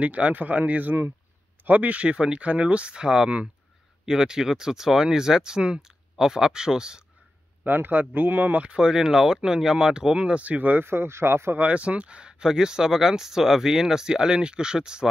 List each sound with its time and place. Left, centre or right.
0.0 s speech: right
7.6 s speech: right
8.6 s speech: centre; by 11.5 s right
11.5 s speech: right